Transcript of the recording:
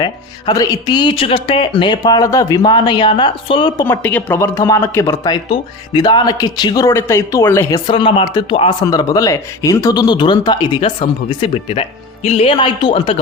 ಆದರೆ ಇತ್ತೀಚೆಗಷ್ಟೇ ನೇಪಾಳದ ವಿಮಾನಯಾನ ಸ್ವಲ್ಪ ಮಟ್ಟಿಗೆ ಪ್ರವರ್ಧಮಾನಕ್ಕೆ ಬರ್ತಾ ಇತ್ತು, ನಿಧಾನಕ್ಕೆ ಚಿಗುರೊಡಿತಾ ಇತ್ತು, ಒಳ್ಳೆ ಹೆಸರನ್ನ ಮಾಡ್ತಿತ್ತು. ಆ ಸಂದರ್ಭದಲ್ಲೇ ಇಂಥದ್ದೊಂದು ದುರಂತ ಇದೀಗ ಸಂಭವಿಸಿ ಬಿಟ್ಟಿದೆ. ಇಲ್ಲೇನಾಯ್ತು ಅಂತ.